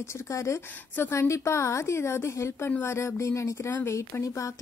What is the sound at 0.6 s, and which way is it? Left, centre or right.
Speech, left.